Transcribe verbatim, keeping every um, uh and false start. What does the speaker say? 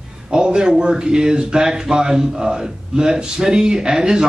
All their work is backed by uh, Smitty and his